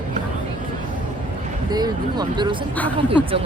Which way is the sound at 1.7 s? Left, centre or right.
Centre.